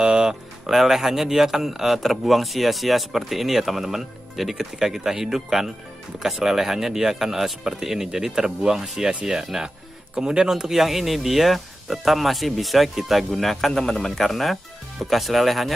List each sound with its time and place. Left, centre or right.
0.0 s music: centre
0.7 s speech: centre